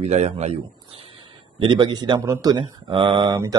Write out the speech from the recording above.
Wilayah Melayu. Jadi bagi sidang penonton minta